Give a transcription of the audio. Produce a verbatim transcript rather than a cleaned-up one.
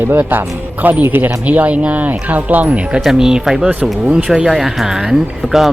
เบอร์ต่ำข้อดีคือจะทำให้ย่อยง่าย ข้าวกล้องเนี่ยก็จะมีไฟเบอร์สูงช่วยย่อยอาหารแล้วก็